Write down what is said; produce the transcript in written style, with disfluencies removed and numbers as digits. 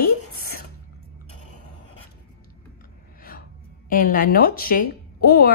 En la noche, or